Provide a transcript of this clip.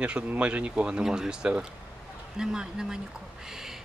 Що майже нікого нема з місцевих. Нема нікого.